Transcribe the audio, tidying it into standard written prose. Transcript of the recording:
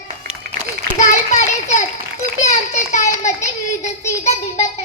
जालपाडे sir, तुम्ही आमच्या शाळेमध्ये विविध सुविधा निर्माण.